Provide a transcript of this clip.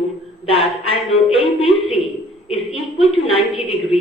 That angle ABC is equal to 90 degrees.